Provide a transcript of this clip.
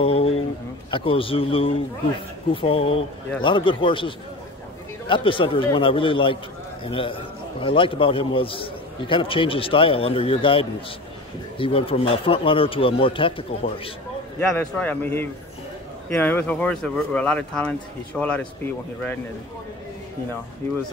Echo Zulu, Gufo, yes. A lot of good horses. Epicenter is one I really liked, and what I liked about him was he kind of changed his style under your guidance. He went from a front runner to a more tactical horse. Yeah, that's right. I mean, he was a horse with a lot of talent. He showed a lot of speed when he ran, and you know, he was.